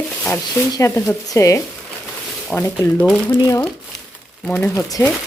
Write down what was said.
আর সেই সাথে হচ্ছে অনেক লোভনীয় মনে হচ্ছে।